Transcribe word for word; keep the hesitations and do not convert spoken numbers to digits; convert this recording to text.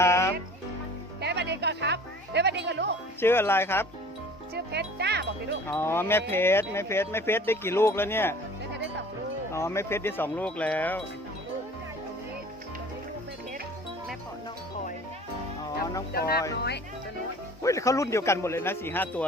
บ เพชรสวัสดีก่อนครับเพชรสวัสดีก่อนลูก ชื่ออะไรครับ ชื่อเพชรจ้าบอกสิลูก อ๋อแม่เพชรแม่เพชรแม่เพชรได้กี่ลูกแล้วเนี่ย แม่เพชรได้สองลูก อ๋อแม่เพชรได้สองลูกแล้ว สองลูกตรงนี้ตรงนี้ลูกแม่เพชรแม่เพาะน้องพลอย อ๋อน้องเจ้า พลอย นาคน้อยตัวนู้น เฮ้ยเขารุ่นเดียวกันหมดเลยนะสี่ห้าตัว